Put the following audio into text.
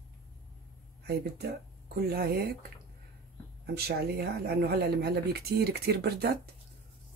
هاي بدها كلها هيك امشي عليها، لأنه هلا المهلبية كتير كتير بردت.